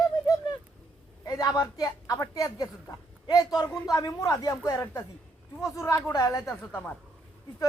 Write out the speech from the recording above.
এই যে আবার টেত গেছ। এই তোর কিন্তু আমি মুরা দিয়াম কয়ে রাখতাছি, তুই প্রচুর রাগ উঠায় লাইতাছ আমার।